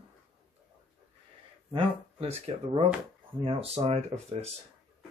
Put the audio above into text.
Now let's get the rub on the outside of this.